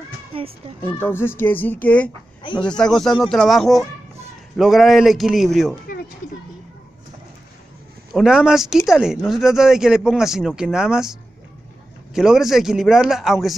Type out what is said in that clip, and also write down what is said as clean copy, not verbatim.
Esta. Entonces quiere decir que nos está costando trabajo lograr el equilibrio. O nada más quítale, no se trata de que le pongas, sino que nada más que logres equilibrarla, aunque sea.